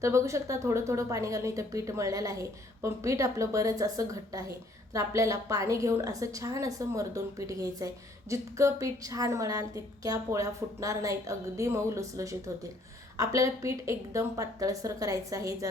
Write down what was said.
तर बघू शकता थोडं थोडं पाणी घालून इथं पीठ मळलेलं आहे, पण पीठ आपलं बरंच असं घट्ट आहे. तर आपल्याला पाणी घेऊन असं छान असं मर्दून पीठ घ्यायचं आहे. जितकं पीठ छान मळाल तितक्या पोळ्या फुटणार नाहीत, अगदी मऊ लुसलुशीत होतील. आपल्याला पीठ एकदम पातळसर करायचं आहे. जर.